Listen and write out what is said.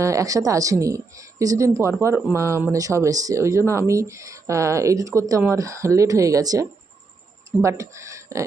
একসাথে আসেনি, কিছুদিন পর পর মানে সব এসছে। ওই জন্য আমি এডিট করতে আমার লেট হয়ে গেছে। বাট।